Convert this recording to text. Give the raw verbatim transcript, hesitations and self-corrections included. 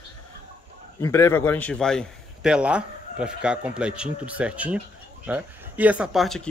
Em breve agora a gente vai telar para ficar completinho, tudo certinho, né? E essa parte aqui.